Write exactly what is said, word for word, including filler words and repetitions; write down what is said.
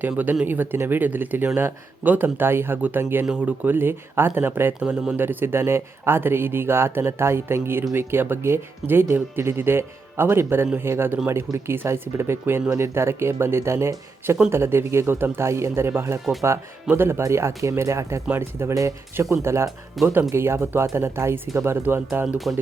ಎಂಬುದನ್ನು ಇವತ್ತಿನ ವಿಡಿಯೋದಲ್ಲಿ ತಿಳಿಯೋಣ. ಗೌತಮ್ ತಾಯಿ ಹಾಗೂ ತಂಗಿಯನ್ನು ಹುಡುಕುವಲ್ಲಿ ಆತನ ಪ್ರಯತ್ನವನ್ನು ಮುಂದುವರಿಸಿದ್ದಾನೆ. ಆದರೆ ಇದೀಗ ಆತನ ತಾಯಿ ತಂಗಿ ಇರುವಿಕೆಯ ಬಗ್ಗೆ ಜಯದೇವ್ ತಿಳಿದಿದೆ. ಅವರಿಬ್ಬರನ್ನು ಹೇಗಾದರೂ ಮಾಡಿ ಹುಡುಕಿ ಸಾಯಿಸಿಬಿಡಬೇಕು ಎನ್ನುವ ನಿರ್ಧಾರಕ್ಕೆ ಬಂದಿದ್ದಾನೆ. ಶಕುಂತಲಾ ದೇವಿಗೆ ಗೌತಮ್ ತಾಯಿ ಎಂದರೆ ಬಹಳ ಕೋಪ. ಮೊದಲ ಬಾರಿ ಆಕೆಯ ಮೇಲೆ ಅಟ್ಯಾಕ್ ಮಾಡಿಸಿದವಳೇ ಶಕುಂತಲಾ. ಗೌತಮ್ಗೆ ಯಾವತ್ತೂ ಆತನ ತಾಯಿ ಸಿಗಬಾರದು ಅಂತ ಅಂದುಕೊಂಡಿದ್ದಾಳೆ.